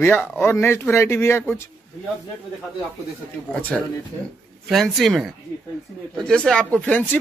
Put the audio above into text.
भैया और next variety भैया कुछ? भैया आप नेट में दिखाते हैं, आपको देख सकते हो। अच्छा, नेट है फैंसी में। जी, फैंसी नेट। तो जैसे आपको फैंसी।